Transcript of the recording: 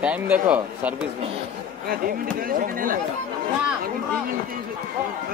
Time ଦେଖ service.